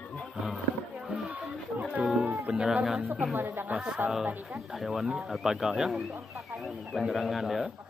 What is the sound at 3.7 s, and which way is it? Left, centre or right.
Speech, right.